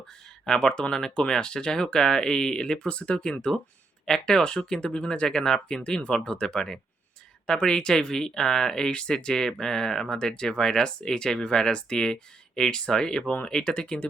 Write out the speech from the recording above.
বর্তমানে অনেক কমে আসছে। যাই হোক, এই লেপ্রোসিতেও কিন্তু একটাই অসুখ, কিন্তু বিভিন্ন জায়গায় নার্ভ কিন্তু ইনভলভড হতে পারে। তারপরে এইচআইভি, এইডসের যে আমাদের যে virus, HIV virus দিয়ে এইডস হয় এবং এইটাতে কিন্তু।